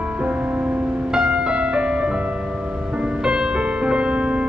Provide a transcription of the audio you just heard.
(no speech)